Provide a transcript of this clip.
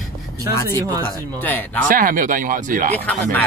樱花季不可能对，然后现在还没有到樱花季啦，因为他们买。